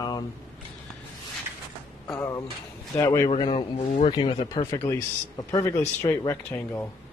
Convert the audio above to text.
That way we're working with a perfectly straight rectangle.